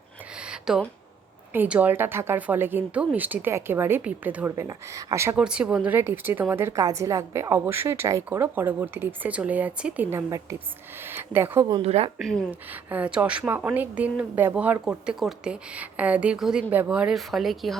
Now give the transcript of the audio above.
তো এই জলটা থাকার ফলে কিন্তু মিষ্টিতে একেবারেই পিঁপড়ে ধরবে না। আশা করছি বন্ধুরা টিপসটি তোমাদের কাজে লাগবে, অবশ্যই ট্রাই করো। পরবর্তী টিপসে চলে যাচ্ছি, 3 নাম্বার টিপস। দেখো বন্ধুরা, চশমা অনেক দিন ব্যবহার করতে করতে দীর্ঘদিন ব্যবহারের ফলে কি হয়?